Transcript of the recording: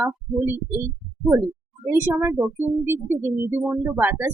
হোলি। এই সময় দক্ষিণ দিক থেকে মৃদুমন্দ বাতাস।